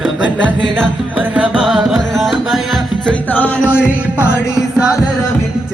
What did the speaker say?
സുൽത്താനൊരിൽ പാടി സാദരമിൽ.